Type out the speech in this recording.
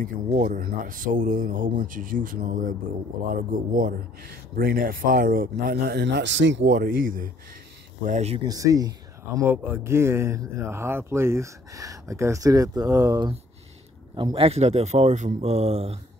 Drinking water, not soda and a whole bunch of juice and all that, but a lot of good water. Bring that fire up, not sink water either. But as you can see, I'm up again in a high place. Like I said at the, I'm actually not that far away from.